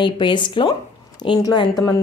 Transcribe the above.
ఈ పేస్ట్లో ఇంట్లో ఎంతమంది